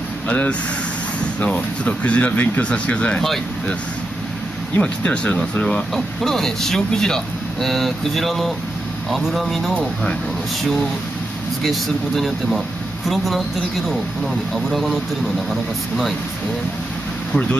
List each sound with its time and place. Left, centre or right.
0.3 s speech: centre
4.7 s speech: centre
11.6 s speech: centre